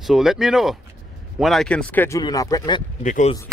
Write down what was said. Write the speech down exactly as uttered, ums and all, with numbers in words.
So let me know when I can schedule you an appointment because.